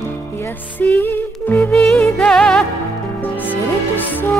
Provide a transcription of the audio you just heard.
Y así mi vida seré tu.